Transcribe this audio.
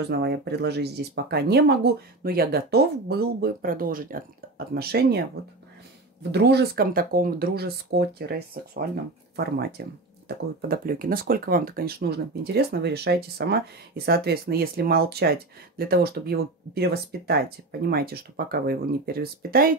Я предложить здесь пока не могу, но я готов был бы продолжить отношения вот в дружеском таком, дружеско-сексуальном формате. Такой подоплеки. Насколько вам это, конечно, нужно, интересно, вы решаете сама. И, соответственно, если молчать для того, чтобы его перевоспитать, понимаете, что пока вы его не перевоспитаете,